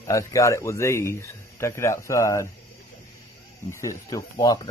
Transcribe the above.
I just got it with these. Took it outside. You see it's still flopping.